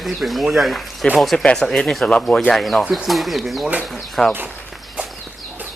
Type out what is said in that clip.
นี่เป๋นงัวใหญ่ 16 18 21 นี่สำหรับวัวใหญ่เนาะ 14 นี่เป๋นงัวเล็ก ครับ